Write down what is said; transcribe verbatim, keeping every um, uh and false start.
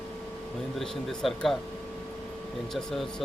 महेंद्र शिंदे सरकार यांच्यासह.